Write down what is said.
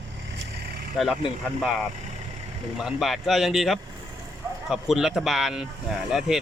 ได้รับ 1,000 บาท 1,000 บาทก็ยังดีครับ ขอบคุณรัฐบาลและเทศ